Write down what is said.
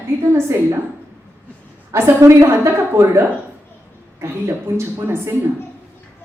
तर नसेल ना? असं कोणी राहतं का कोरडं? काही लपून छपून असेल ना?